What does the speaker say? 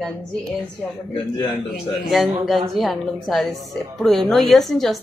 గంజి ఏం షాప్? గంజి హ్యాండ్లూమ్ సారీస్. గంజి హ్యాండ్లూమ్ సారీస్ ఎప్పుడు ఎన్నో ఇయర్స్ నుంచి.